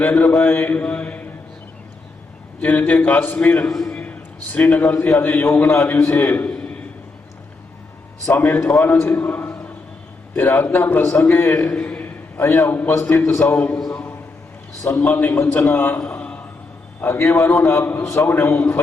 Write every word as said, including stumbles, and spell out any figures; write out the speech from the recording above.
નરેન્દ્રભાઈ જે રીતે કાશ્મીર શ્રીનગરથી આજે યોગના દિવસે સામેલ થવાના છે, ત્યારે આજના પ્રસંગે અહીંયા ઉપસ્થિત સૌ સન્માનની મંચના આગેવાનોના આપ સૌને હું.